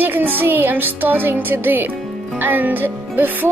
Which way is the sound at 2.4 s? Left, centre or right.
Right.